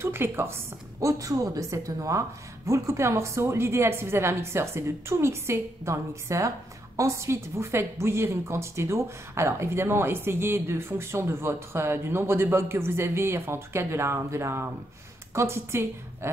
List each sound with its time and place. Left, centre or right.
0.0 s a woman's voice: right
1.0 s a woman's voice: right